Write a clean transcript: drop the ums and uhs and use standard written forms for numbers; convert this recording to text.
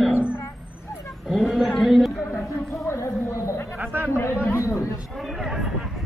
كورونا كاينه.